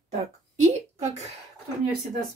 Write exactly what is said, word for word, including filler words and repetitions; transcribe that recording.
Так, и как кто меня всегда